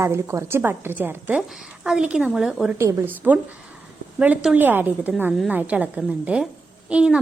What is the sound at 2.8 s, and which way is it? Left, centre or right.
Speech, right.